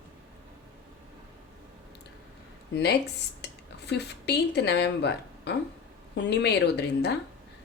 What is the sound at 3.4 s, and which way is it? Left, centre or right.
A woman's voice, left.